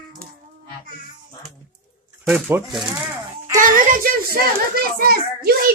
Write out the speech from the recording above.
Play board game. Dad, look at your shirt. Look what it says. You.